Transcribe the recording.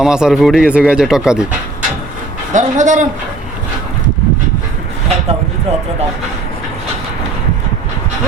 মাছের ফুটি গেছে গেছে টক্কা দি। দাঁড়ান না, দাঁড়ান।